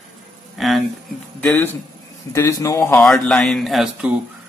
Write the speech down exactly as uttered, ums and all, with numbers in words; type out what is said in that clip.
And there is there is no hard line as to